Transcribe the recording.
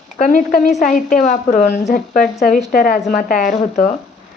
कमीत कमी साहित्य वापरून झटपट चविष्ट राजमा तयार होतो.